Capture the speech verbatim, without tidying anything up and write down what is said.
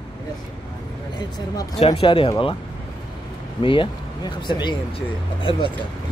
الحين تصير مطحنه. كم شاريها والله؟ مية؟ مية وخمسة وسبعين كذي حرمتها.